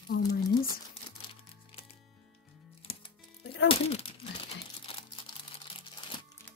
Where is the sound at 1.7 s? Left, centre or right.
Left.